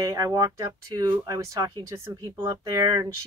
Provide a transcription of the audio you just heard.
I walked up to, I was talking to some people up there, and she